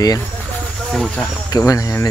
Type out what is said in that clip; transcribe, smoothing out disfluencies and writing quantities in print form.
Bien. Sí, mucha. Qué bueno, ya me